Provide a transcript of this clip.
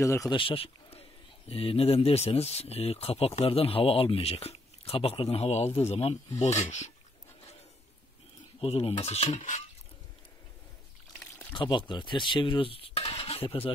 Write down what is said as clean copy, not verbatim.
Arkadaşlar. Neden derseniz kapaklardan hava almayacak. Kapaklardan hava aldığı zaman bozulur. Bozulmaması için kapakları ters çeviriyoruz. Tepesi.